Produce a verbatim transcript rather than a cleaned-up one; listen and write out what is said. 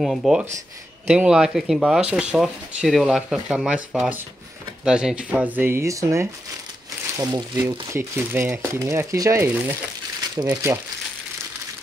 Um unboxing. Tem um lacre aqui embaixo, eu só tirei o lacre para ficar mais fácil da gente fazer isso, né? Vamos ver o que que vem aqui, né? Aqui já é ele, né? Deixa eu ver aqui, ó.